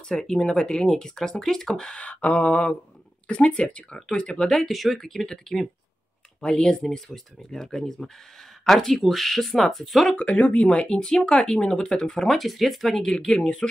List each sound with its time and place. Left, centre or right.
0.1 s speech: centre
1.9 s speech: left
4.5 s speech: centre
10.1 s speech: left
10.8 s speech: centre
12.3 s speech: centre
13.0 s speech: centre